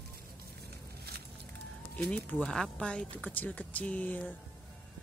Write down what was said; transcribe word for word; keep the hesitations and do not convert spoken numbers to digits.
Ini buah apa itu kecil-kecil?